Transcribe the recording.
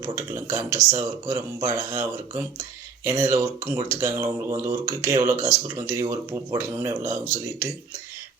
போட்டுக்கலாம். கான்ட்ராஸ்டாகவும் இருக்கும், ரொம்ப அழகாகவும் இருக்கும். ஏன்னா இதில் ஒர்க்கும் கொடுத்துருக்காங்களா, உங்களுக்கு வந்து ஒர்க்குக்கே எவ்வளோ காசு கொடுக்கணும் தெரியும். ஒரு பூ போடணும்னு எவ்வளோ ஆகும்னு சொல்லிட்டு.